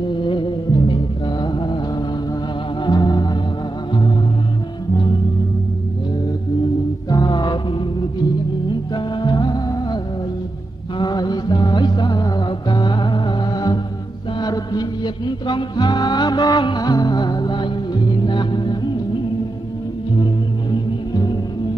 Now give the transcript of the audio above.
ត្រា លើកកោបគៀងកាយហើយសាយសាកា សារភាពត្រង់ថាបងអាល័យណាស់។